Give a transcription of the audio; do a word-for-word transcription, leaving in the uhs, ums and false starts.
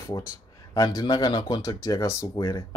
Futi handina kana contact yaKasukuwere.